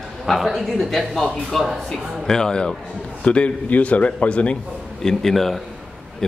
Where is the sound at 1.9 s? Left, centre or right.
Centre.